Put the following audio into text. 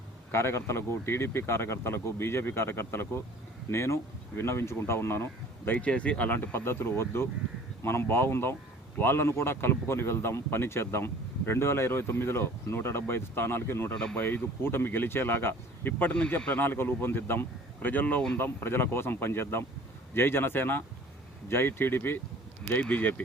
కార్యకర్తలకు, టీడీపీ కార్యకర్తలకు, బీజేపీ కార్యకర్తలకు నేను విన్నవించుకుంటా ఉన్నాను. దయచేసి అలాంటి పద్ధతులు వద్దు. మనం బాగుందాం, వాళ్ళను కూడా కలుపుకొని వెళ్దాం, పని చేద్దాం. 2029లో 175 స్థానాలకి 175 కూటమి గెలిచేలాగా ఇప్పటి నుంచే ప్రణాళిక రూపొందిద్దాం. ప్రజల్లో ఉందాం, ప్రజల కోసం పనిచేద్దాం. జై జనసేన, జై టీడీపీ, జై బీజేపీ.